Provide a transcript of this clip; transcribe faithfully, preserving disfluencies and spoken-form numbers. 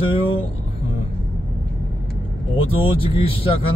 어. 어두워지기 시작한.